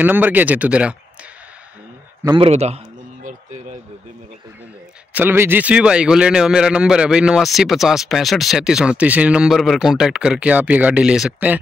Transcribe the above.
Number क्या है चेतु तेरा? नंबर बता। नंबर तेरा ही दे दे, मेरा तो बंद है। चल भाई, जिस भी भाई को लेने हो मेरा नंबर है भाई 8950653729, इस नंबर पर कांटेक्ट करके आप ये गाड़ी ले सकते हैं।